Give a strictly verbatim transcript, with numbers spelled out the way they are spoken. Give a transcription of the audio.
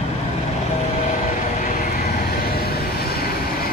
(no speech)